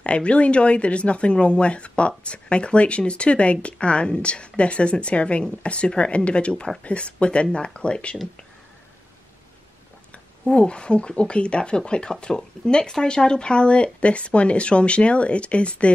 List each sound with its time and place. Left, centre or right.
0.0 s speech: left
10.1 s speech: left